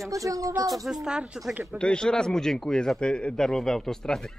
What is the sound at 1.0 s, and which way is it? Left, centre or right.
Speech, centre.